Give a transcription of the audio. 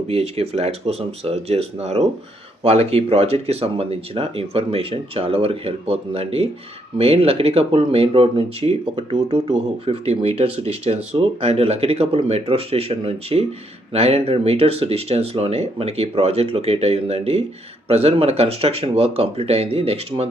BHK flats కోసం search చేస్తున్నారో వాళ్ళకి ఈ ప్రాజెక్ట్కి సంబంధించిన ఇన్ఫర్మేషన్ చాలా వరకు హెల్ప్ అవుతుందండి. Main Lakdikapul main road నుంచి ఒక 200 to 250 meters distance and Lakdikapul metro station నుంచి 900 మీటర్స్ డిస్టెన్స్లోనే మనకి ఈ ప్రాజెక్ట్ లొకేట్ అయి ఉందండి. ప్రజెంట్ మన construction work complete అయింది. Next month.